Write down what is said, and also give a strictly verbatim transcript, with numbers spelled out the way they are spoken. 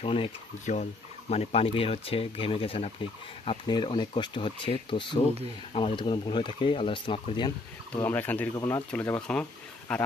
অনেক জল মানে পানি বের হচ্ছে, ঘেমে গেছেন আপনি, আপনার অনেক কষ্ট হচ্ছে। তো সো আমার যদি কোনো ভুল হয়ে থাকে আল্লাহ রাস্তা মাফ করে দিন। তো আমরা এখান থেকে করবো না, চলে যাবো এখন। আর।